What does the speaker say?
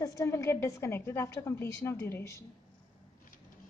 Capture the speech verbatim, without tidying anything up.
System will get disconnected after completion of duration.